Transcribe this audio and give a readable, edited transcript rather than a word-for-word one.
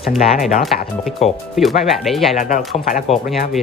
Xanh lá này đó, nó tạo thành một cái cột. Ví dụ mấy bạn để vậy là không phải là cột đâu nha, vì.